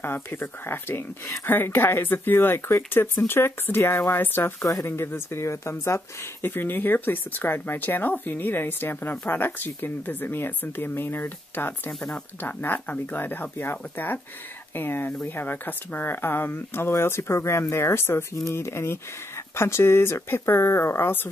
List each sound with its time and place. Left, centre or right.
0.0 s speech: left
4.6 s speech: left
11.9 s speech: centre
12.4 s speech: left